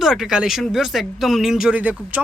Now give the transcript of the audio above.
একটা collection viewers, একদম নিমজরিতে খুব।